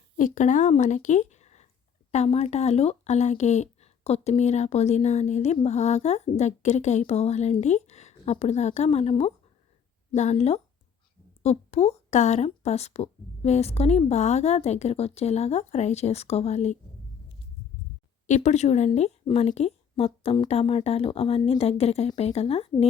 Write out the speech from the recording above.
ఇక్కడ మనకి టమాటాలు అలాగే కొత్తిమీర, పుదీనా అనేది బాగా దగ్గరికి అయిపోవాలండి. అప్పుడు దాకా మనము దానిలో ఉప్పు, కారం, పసుపు వేసుకొని బాగా దగ్గరకు వచ్చేలాగా ఫ్రై చేసుకోవాలి. ఇప్పుడు చూడండి, మనకి మొత్తం టమాటాలు అవన్నీ దగ్గరికి అయిపోయాయి కదా.